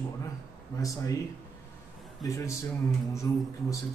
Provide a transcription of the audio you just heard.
Né? Vai sair, deixou de ser um jogo que você